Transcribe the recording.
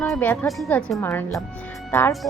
নয় ব্যথা, ঠিক আছে মানলাম। তারপর।